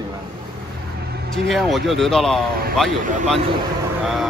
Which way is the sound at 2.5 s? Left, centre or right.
Right.